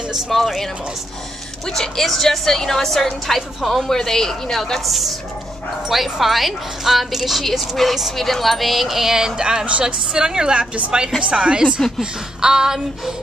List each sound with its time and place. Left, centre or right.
0.3 s a woman's voice: centre
1.7 s a woman's voice: centre
3.3 s a woman's voice: centre
3.8 s a woman's voice: centre
9.7 s a woman's voice: right
10.1 s a woman's voice: centre
12.0 s a sound: centre